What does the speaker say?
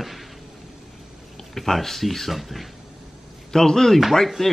If I see something. That was literally right there.